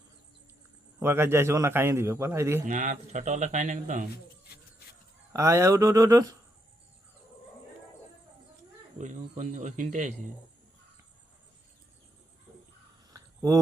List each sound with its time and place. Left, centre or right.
0.9 s a man's voice: centre
2.6 s speech: right
5.3 s a man's voice: centre
9.0 s speech: right
13.1 s a sound: centre